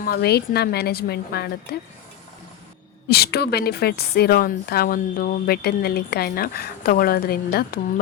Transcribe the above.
ನಮ್ಮ ವೆಯ್ಟನ್ನ ಮ್ಯಾನೇಜ್ಮೆಂಟ್ ಮಾಡುತ್ತೆ. ಇಷ್ಟು ಬೆನಿಫಿಟ್ಸ್ ಇರೋ ಅಂಥ ಒಂದು ಬೆಟ್ಟದ ನೆಲ್ಲಿಕಾಯಿನ ತೊಗೊಳೋದ್ರಿಂದ ತುಂಬ.